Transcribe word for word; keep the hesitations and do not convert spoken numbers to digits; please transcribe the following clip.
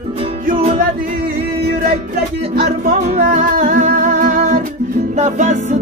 Yuviladi yurakdagi armonlar, nafas.